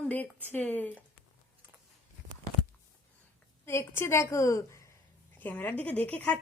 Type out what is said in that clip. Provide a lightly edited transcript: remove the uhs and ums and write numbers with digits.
দেখছে দেখছে, দেখো ক্যামেরার দিকে দেখে খাচ্ছে।